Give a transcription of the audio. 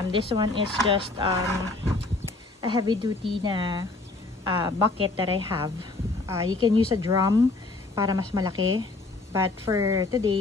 This one is just a heavy duty na bucket that I have. You can use a drum para mas malaki. But for today,